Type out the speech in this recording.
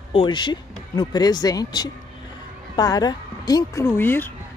Hoje, no presente, para incluir